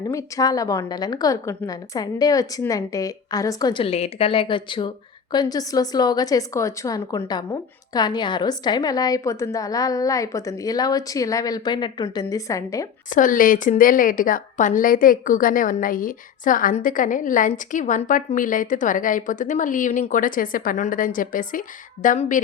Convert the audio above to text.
మీరు చాలా బాగుండాలని కోరుకుంటున్నాను. సండే వచ్చిందంటే ఆ రోజు కొంచెం లేట్గా లేగొచ్చు, కొంచెం స్లో స్లోగా చేసుకోవచ్చు అనుకుంటాము. కానీ ఆ రోజు టైం ఎలా అయిపోతుందో అలా అలా అయిపోతుంది. ఇలా వచ్చి ఇలా వెళ్ళిపోయినట్టు ఉంటుంది సండే. సో లేచిందే లేట్గా, పనులైతే ఎక్కువగానే ఉన్నాయి. సో అందుకనే లంచ్కి one pot meal అయితే త్వరగా అయిపోతుంది. మళ్ళీ ఈవినింగ్ కూడా చేసే పని ఉండదని చెప్పేసి దమ్.